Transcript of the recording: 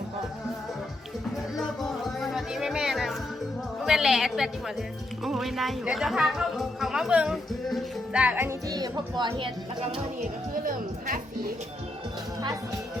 สวัสดีแม่ๆนะ ไม่เป็นแหละแอดแปดดีกว่าเธอ โอ้ยได้อยู่ เดี๋ยวจะพาเขามาเบิง จากอันนี้ที่พ่อปอเฮ็ดแล้วก็เมื่อนี้ก็คือเริ่มทาสี ทาสี